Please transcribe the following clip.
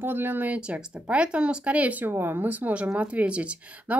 Подлинные тексты. Поэтому, скорее всего, мы сможем ответить на